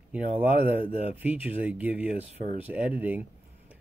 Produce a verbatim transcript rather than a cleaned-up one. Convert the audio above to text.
You know, a lot of the, the features they give you as far as editing.